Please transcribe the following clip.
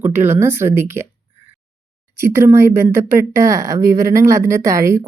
കുട്ടികളൊന്ന് ശ്രദ്ധിക്കുക. ചിത്രവുമായി ബന്ധപ്പെട്ട വിവരണങ്ങൾ അതിന്റെ താഴെ.